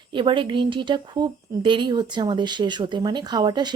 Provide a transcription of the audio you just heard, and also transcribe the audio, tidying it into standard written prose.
এবারে গ্রিন টিটা খুব দেরি হচ্ছে আমাদের শেষ হতে, মানে খাওয়াটা।